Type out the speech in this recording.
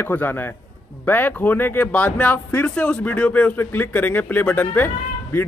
हो जाना है। बैक होने के बाद में आप फिर से उस वीडियो पे उस पर क्लिक करेंगे, प्ले बटन पे।